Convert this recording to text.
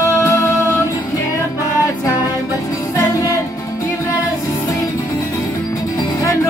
You can't buy time, but you spend it even as you sleep. And